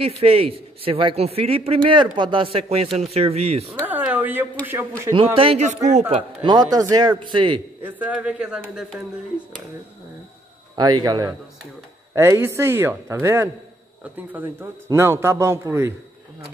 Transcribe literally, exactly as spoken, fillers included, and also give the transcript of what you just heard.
Que fez? Você vai conferir primeiro pra dar sequência no serviço. Não, eu ia puxar, eu puxei. Não tem desculpa. Nota zero pra você. Você vai ver que vai me defender isso. Vai ver, vai ver. Aí, galera. É isso aí, ó. Tá vendo? Eu tenho que fazer em todos? Não, tá bom por aí.